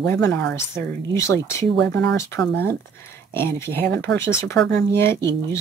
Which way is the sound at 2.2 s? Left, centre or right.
Centre.